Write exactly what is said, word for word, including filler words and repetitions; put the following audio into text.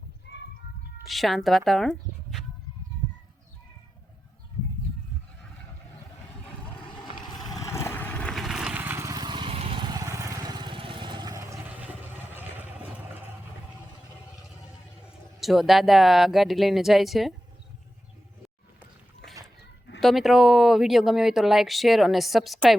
શાંત વાતાવરણ. જો દાદા ગાડી લઈને જાય છે. તો મિત્રો, વિડીયો ગમ્યો હોય તો લાઈક, શેર અને સબસ્ક્રાઈબ.